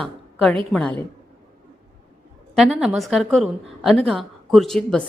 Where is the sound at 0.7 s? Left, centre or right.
Centre.